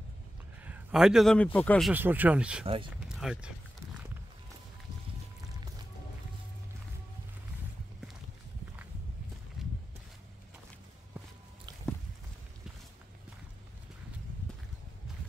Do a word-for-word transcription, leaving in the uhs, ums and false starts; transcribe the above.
Ajde da mi pokažeš svlačionicu. Ajde. Ajde.